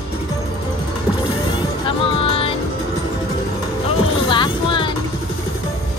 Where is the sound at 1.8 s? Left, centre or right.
Centre.